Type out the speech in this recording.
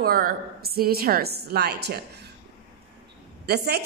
Status light. The second.